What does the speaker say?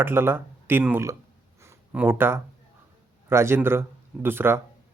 पाटलाला तीन मुलं, मोठा राजेंद्र, दुसरा.